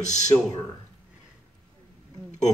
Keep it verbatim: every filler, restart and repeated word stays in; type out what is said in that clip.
Silver.